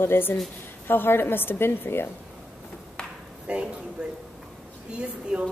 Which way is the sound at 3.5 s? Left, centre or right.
Right.